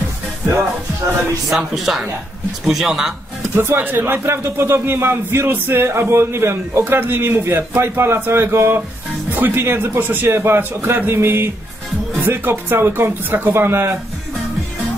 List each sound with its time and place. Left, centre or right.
1.5 s speech: centre
3.5 s speech: right